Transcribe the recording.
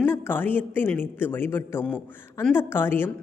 என்ன காரியத்தை நினைத்து வழிபட்டோமோ அந்த காரியம்.